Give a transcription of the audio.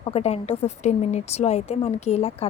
ఒక 10 to 15 మినిట్స్లో అయితే మనకి ఇలా.